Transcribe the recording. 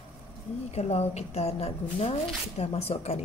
Ini kalau kita nak guna, kita masukkan.